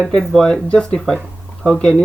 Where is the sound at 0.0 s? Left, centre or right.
Centre.